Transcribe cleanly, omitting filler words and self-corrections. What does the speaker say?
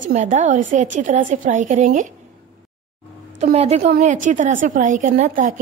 मैदा और इसे अच्छी तरह से फ्राई करेंगे। तो मैदे को हमने अच्छी तरह से फ्राई करना है ताकि।